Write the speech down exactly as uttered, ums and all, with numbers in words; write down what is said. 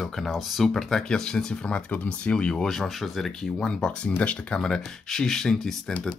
Ao canal SuperTech e Assistência Informática ao Domicílio. Hoje vamos fazer aqui o unboxing desta câmara X cento e setenta.